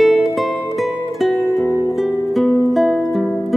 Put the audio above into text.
(no speech)